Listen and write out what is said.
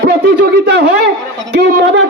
প্রতিযোগিতা হয়, কেউ মাদার।